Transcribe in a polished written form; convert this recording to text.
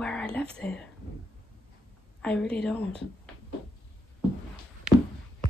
Where I left it. I really don't.